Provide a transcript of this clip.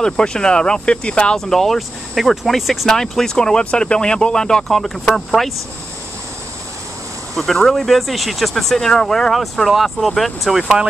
They're pushing around $50,000. I think we're 26.9. Please go on our website at bellinghamboatland.com to confirm price. We've been really busy. She's just been sitting in our warehouse for the last little bit until we finally